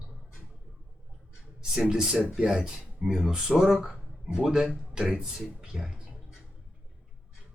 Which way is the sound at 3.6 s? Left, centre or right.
Centre.